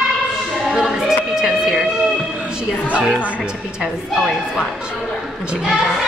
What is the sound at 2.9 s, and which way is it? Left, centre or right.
Speech, right.